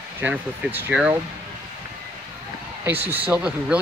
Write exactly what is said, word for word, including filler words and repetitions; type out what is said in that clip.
Jennifer Fitzgerald, Jesus Silva, who really